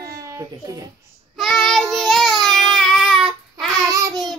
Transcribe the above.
크게 크게. Happy.